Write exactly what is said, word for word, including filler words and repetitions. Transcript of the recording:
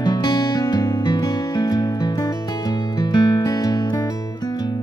(no speech)